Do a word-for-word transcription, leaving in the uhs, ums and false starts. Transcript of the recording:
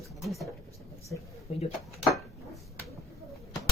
Сир пойдет.